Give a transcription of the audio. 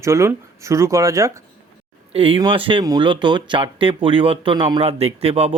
চলুন শুরু করা যাক। এই মাসে মূলত চারটে পরিবর্তন আমরা দেখতে পাবো।